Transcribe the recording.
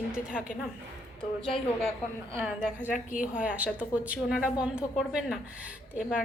থাকে না। তো যাই হোক, এখন দেখা যাক কী হয়। আশা তো করছি ওনারা বন্ধ করবেন না। তো এবার।